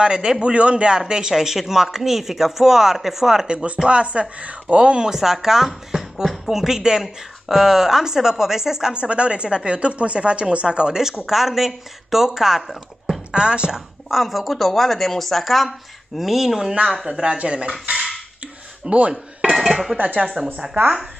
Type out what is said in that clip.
De bulion de ardei și a ieșit magnifică, foarte, foarte gustoasă, o musaca cu un pic de... Am să vă povestesc, am să vă dau rețeta pe YouTube cum se face musaca, deci cu carne tocată. Așa, am făcut o oală de musaca minunată, dragele mele. Bun, am făcut această musaca.